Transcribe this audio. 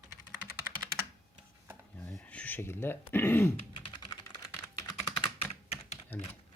Yani şu şekilde yani.